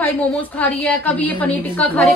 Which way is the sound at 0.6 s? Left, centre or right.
Centre.